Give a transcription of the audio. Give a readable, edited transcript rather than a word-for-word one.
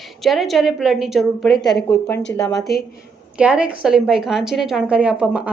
જ્યારે જ્યારે બ્લડની જરૂર પડે ત્યારે કોઈપણ જિલ્લામાંથી ક્યારેક સલીમભાઈ ઘાંચીને જાણકારી આપવામાં.